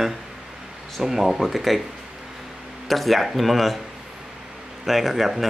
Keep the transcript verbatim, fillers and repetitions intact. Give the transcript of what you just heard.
Số một là cái cây cắt gạch nha mọi người. Đây cắt gạch nè.